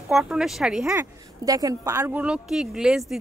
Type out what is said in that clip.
কটনের শাড়ি। হ্যাঁ দেখেন পাড়গুলো কি গ্লেজ।